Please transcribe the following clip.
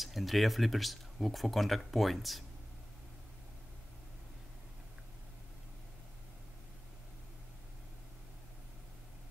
And rear flippers look for contact points.